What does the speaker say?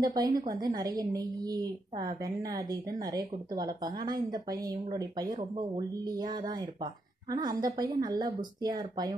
இந்த பையனுக்கு வந்து நிறைய நெய், வெண்ணெய் அது இதுன்னு நிறைய கொடுத்து வளர்ப்பாங்க. ஆனால் இந்த பையன், இவங்களுடைய பையன் ரொம்ப ஒல்லியாக தான் இருப்பான். ஆனால் அந்த பையன் நல்லா புஸ்தியாக இருப்பான்.